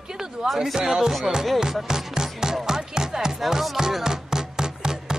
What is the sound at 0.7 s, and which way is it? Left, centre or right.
Music, centre.